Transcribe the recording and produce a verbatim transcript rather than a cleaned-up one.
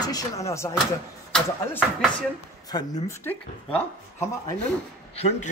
Tischchen an der Seite. Also alles ein bisschen vernünftig. Ja, haben wir einen schönen